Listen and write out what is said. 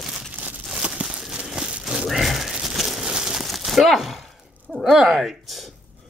All right. All right.